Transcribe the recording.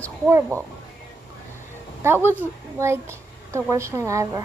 Horrible. That was like the worst thing I ever